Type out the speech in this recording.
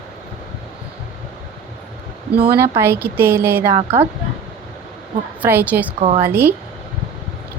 నూనె పైకి తేలేదాకా ఫ్రై చేసుకోవాలి.